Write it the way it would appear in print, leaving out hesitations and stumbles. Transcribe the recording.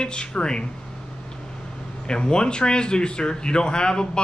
Screen and one transducer. You don't have a